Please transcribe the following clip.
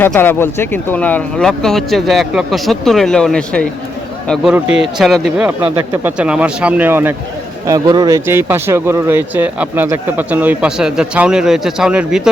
তারা বলছে, কিন্তু ওনার লক্ষ্য হচ্ছে যে 1,70,000 হইলে উনি সেই গরুটি ছেড়ে দিবে। আপনারা দেখতে পাচ্ছেন আমার সামনে অনেক গরু রয়েছে, এই পাশেও গরু রয়েছে। আপনারা দেখতে পাচ্ছেন ওই পাশে যে ছাউনি রয়েছে, ছাউনির ভিতরে।